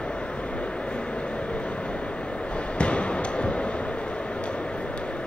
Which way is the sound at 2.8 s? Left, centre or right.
Left.